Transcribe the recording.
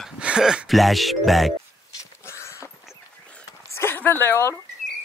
Flashback. Skat, hvad laver du?